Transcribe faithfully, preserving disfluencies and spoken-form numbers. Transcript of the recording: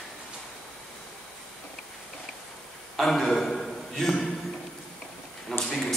Under you. And I'm speaking